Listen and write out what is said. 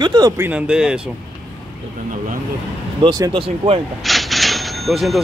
¿Qué ustedes opinan de eso? ¿Qué están hablando? 250. 250.